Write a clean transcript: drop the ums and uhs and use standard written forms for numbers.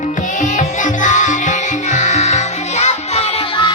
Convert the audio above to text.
کرت کرن نام جپن۔